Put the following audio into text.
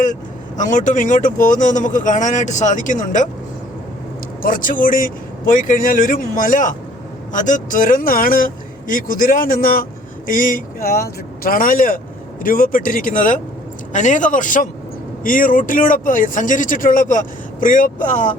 അങ്ങോട്ടും ഇങ്ങോട്ടും പോകുന്നത് നമുക്ക് കാണാനായിട്ട് സാധിക്കുന്നുണ്ട്. കുറച്ചുകൂടി പോയി കഴിഞ്ഞാൽ ഒരു മല, അത് തുരന്നാണ് ഈ കുതിരാൻ എന്ന ഈ ടണല് രൂപപ്പെട്ടിരിക്കുന്നത്. അനേക വർഷം ഈ റൂട്ടിലൂടെ സഞ്ചരിച്ചിട്ടുള്ള പ്രിയ.